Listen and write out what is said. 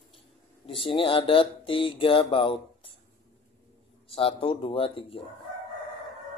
Di sini ada 3 baut. 1, 2, 3.